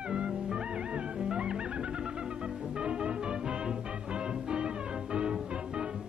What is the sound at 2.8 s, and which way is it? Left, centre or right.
Music, right.